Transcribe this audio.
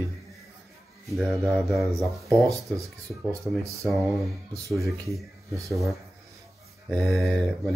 Das apostas que supostamente são sujo aqui no celular.